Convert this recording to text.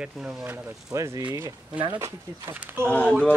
Tinomuona because munhu anopitiswa. Ah.